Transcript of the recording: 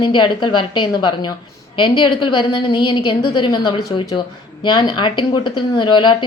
നിന്റെ അടുക്കൽ വരട്ടെ എന്ന് പറഞ്ഞു. എന്റെ അടുക്കൽ വരുന്നതിന് നീ എനിക്ക് എന്തു തരുമെന്ന് അവൾ ചോദിച്ചു. ഞാൻ ആട്ടിൻകൂട്ടത്തിൽ നിന്ന് ഒരു ഓലാട്ടിൻ.